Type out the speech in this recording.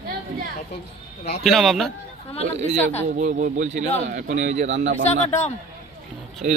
কি নাম আপনার? আমার নাম এই যে বলছিলেন না, এখন ওই যে রান্না বান্না। ডম। এই।